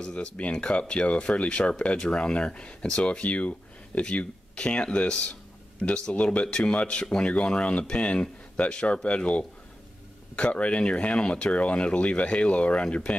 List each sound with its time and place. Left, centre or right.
0.0 s speech: left